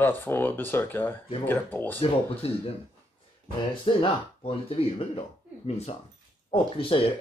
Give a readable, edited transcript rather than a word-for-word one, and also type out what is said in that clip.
Att få besöka Greppås. Det var på tiden. Stina var lite virvel idag, minsann. Och vi säger